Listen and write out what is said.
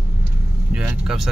जो है कब।